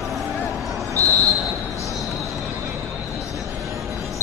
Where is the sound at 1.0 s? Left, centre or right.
Right.